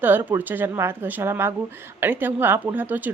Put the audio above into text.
तर पुढच्या जन्मात कशाला मागू? आणि तेव्हा पुन्हा तो.